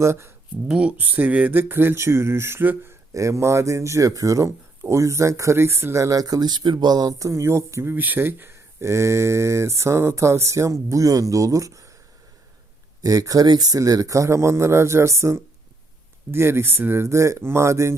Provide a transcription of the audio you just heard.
Bu seviyede kraliçe yürüyüşlü madenci yapıyorum. O yüzden kara iksirle alakalı hiçbir bağlantım yok gibi bir şey. Sana da tavsiyem bu yönde olur. Kara iksirleri kahramanlar harcarsın. Diğer iksirleri de madenci.